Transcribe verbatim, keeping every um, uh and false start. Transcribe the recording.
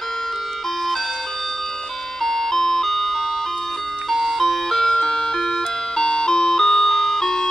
(no speech)